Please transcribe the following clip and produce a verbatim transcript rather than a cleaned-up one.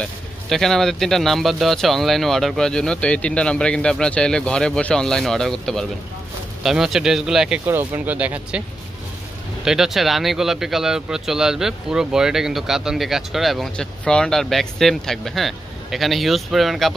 তো এখানে আমাদের তিনটা নাম্বার দেওয়া আছে অনলাইনে অর্ডার করার জন্য। তো এই তিনটা নাম্বারে কিন্তু আপনারা চাইলে ঘরে বসে অনলাইনে অর্ডার করতে পারবেন। তো আমি হচ্ছে ড্রেসগুলো এক এক করে ওপেন করে দেখাচ্ছি। তো এটা হচ্ছে রানী গোলাপি কালারের উপরে চলে আসবে, পুরো বডিটা কিন্তু কাতান দিয়ে কাজ করা এবং হচ্ছে ফ্রন্ট আর ব্যাক সেম থাকবে। হ্যাঁ, এখানে হিউজ পরিমাণ কাপড়।